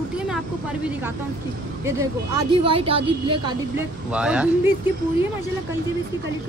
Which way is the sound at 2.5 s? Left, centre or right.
Centre.